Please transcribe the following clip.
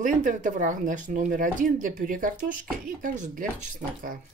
Блендер — это враг наш номер один для пюре картошки и также для чеснока.